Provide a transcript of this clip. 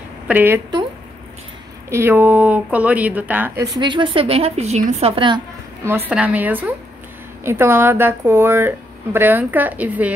Preto e o colorido, tá? Esse vídeo vai ser bem rapidinho, só pra mostrar mesmo. Então ela é da cor branca e verde.